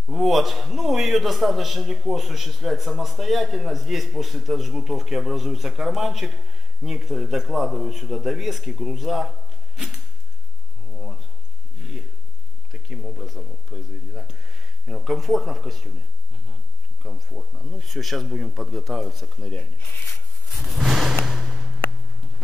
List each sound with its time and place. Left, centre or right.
0.1 s a man's voice: centre
12.7 s a sound: centre
13.7 s speech: centre
17.0 s speech: centre
17.8 s speech: centre
18.3 s a man's voice: centre
18.6 s speech: centre
20.5 s a sound: centre